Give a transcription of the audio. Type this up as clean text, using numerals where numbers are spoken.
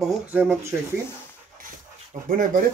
اهو زي ما أنتم شايفين، ربنا يبارك.